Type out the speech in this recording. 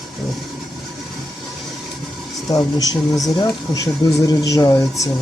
Ставлю ще на зарядку, ще дозаряджається.